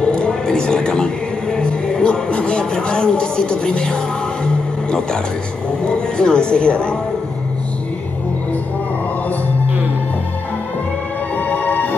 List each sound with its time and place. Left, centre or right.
0.0 s music: centre
4.5 s vehicle: centre
5.9 s speech: centre
11.3 s music: left